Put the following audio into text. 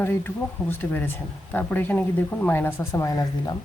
এইটুকু বুঝতে পেরেছেন। তারপরে এখানে কি দেখুন মাইনাস আছে, মাইনাস দিলাম।